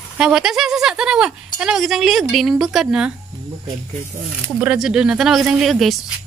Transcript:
Tawa ta sa tanawa. Tanawa gijang liog din ning bukad na. Bukad kay ko. Kubra jud na tanawa gijang liog, guys.